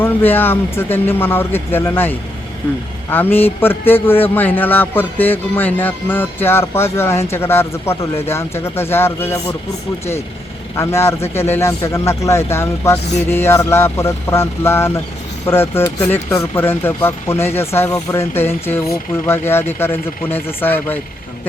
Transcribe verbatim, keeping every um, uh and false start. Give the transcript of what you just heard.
म्हणून बी आमचं त्यांनी मनावर घेतलेलं नाही. आम्ही प्रत्येक वेळ महिन्याला, प्रत्येक महिन्यातनं चार पाच वेळा ह्यांच्याकडे अर्ज पाठवले होते. आमच्याकडे तशा अर्जाच्या भरपूर सूची आहेत. आम्ही अर्ज केलेले, आमच्याकडे नकला आहेत. आम्ही पाक डी डी आरला, परत प्रांतला, न परत कलेक्टरपर्यंत, पाक पुण्याच्या साहेबापर्यंत, यांचे उपविभागीय अधिकाऱ्यांचे पुण्याचे साहेब आहेत.